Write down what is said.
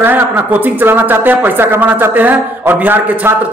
हैं, अपना कोचिंग चलाना चाहते हैं, पैसा कमाना चाहते हैं और बिहार के छात्र।